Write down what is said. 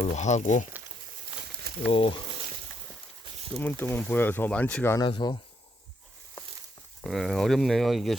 걸로 하고, 요 뜨문뜨문 보여서 많지가 않아서 어렵네요. 이게.